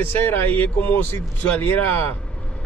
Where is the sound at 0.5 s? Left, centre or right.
Left.